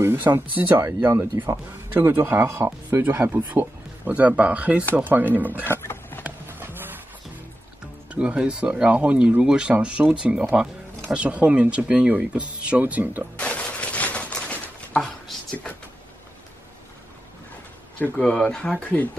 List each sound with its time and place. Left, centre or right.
0.0 s speech: right
1.9 s speech: right
2.9 s speech: right
4.0 s speech: right
5.6 s a sound: left
6.2 s clip-clop: right
7.8 s speech: centre
13.4 s a sound: centre
15.0 s a sound: centre
17.9 s speech: left
18.3 s speech: centre